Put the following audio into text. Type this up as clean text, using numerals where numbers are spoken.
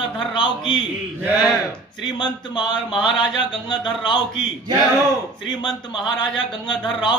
गंगाधर राव की जय। श्रीमंत महाराजा गंगाधर राव की जय हो। श्रीमंत महाराजा गंगाधर राव।